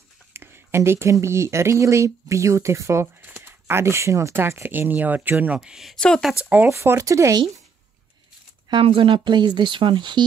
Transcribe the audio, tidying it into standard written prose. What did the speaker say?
And they can be a really beautiful additional tag in your journal. So that's all for today. I'm gonna place this one here.